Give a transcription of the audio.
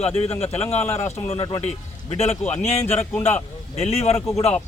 అదేవిధంగా తెలంగాణ రాష్ట్రంలో ఉన్నటువంటి బిడ్డలకు అన్యాయం జరగకుండా ఢిల్లీ వరకు కూడా.